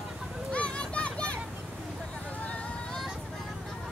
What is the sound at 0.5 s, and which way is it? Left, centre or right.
Children playing, centre.